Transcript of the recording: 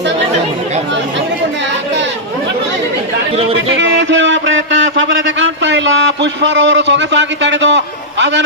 ಎಸೆಯುವ ಪ್ರಯತ್ನ ಸಫಲತೆ ಕಾಣ್ತಾ ಇಲ್ಲ. ಪುಷ್ಪರವರು ಸೊಗಸಾಗಿ ತಡೆದು ಅದನ್ನು.